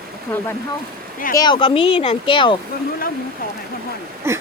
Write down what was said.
ข้าวบ้านเฮา แก้วก็มีนั่นแก้ว เบิ่งดูแล้วหุงข้าวให้ฮ้อนๆ